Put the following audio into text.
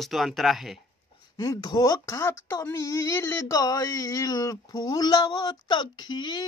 दोस्तों अंतरा है। धोखा त मिल गइल फूलवो त।